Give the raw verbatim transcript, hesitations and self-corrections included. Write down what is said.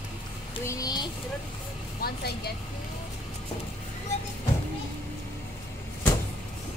Queenie, once I get you.